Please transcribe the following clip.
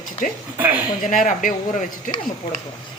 வச்சுட்டு கொஞ்ச நேரம் அப்படியே ஊற வச்சுட்டு நம்ம போட போகிறோம்.